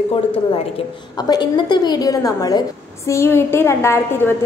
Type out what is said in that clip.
കൊടുക്കുന്നതായിരിക്കും. അപ്പോൾ ഇന്നത്തെ വീഡിയോയിൽ നമ്മൾ CUET 2024.